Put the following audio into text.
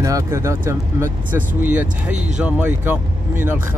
هكذا تمت تسوية حي جامايكا من.